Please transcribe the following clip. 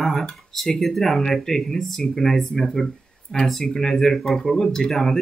হয়, সেক্ষেত্রে আমরা একটা এখানে সিঙ্ক্রোনাইজ মেথড, সিঙ্ক্রোনাইজার কল করব, যেটা আমাদের।